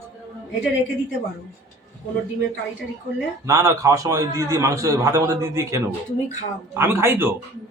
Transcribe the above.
এটা রেখে দিতে পারো, কোনো ডিমের কারি টারি করলে। না না, খাওয়ার সময় দিয়ে দিয়ে মাংস ভাতের মধ্যে দিয়ে দিয়ে খেয়ে নেবো। তুমি খাও। আমি খাই তো।